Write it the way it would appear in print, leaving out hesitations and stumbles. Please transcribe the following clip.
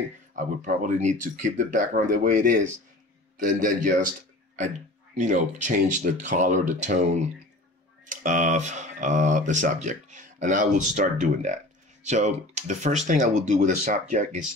I would probably need to keep the background the way it is and then just, change the color, the tone of the subject. And I will start doing that. So the first thing I will do with the subject is